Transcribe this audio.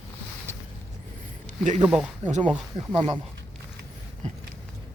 이제 이거 먹어. 여기서 먹어. 이거 맘마 먹어.